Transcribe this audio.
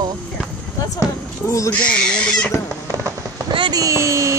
That's what I'm. Ooh, look at that one, Amanda. Look at that one. Pretty.